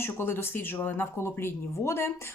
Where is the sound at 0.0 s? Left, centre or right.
Left.